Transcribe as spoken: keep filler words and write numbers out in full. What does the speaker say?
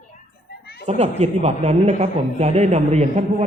สำหรับเกียรติบัตรนั้นนะครับ ผมจะได้นำเรียนท่านผู้ว่า